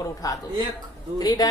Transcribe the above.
उठा दो। 1 2 3।